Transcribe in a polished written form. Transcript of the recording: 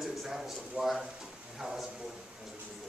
Examples of why and how that's important as we move forward.